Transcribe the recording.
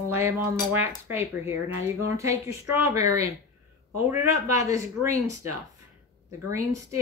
Lay them on the wax paper here. Now you're going to take your strawberry and hold it up by this green stuff, the green stick.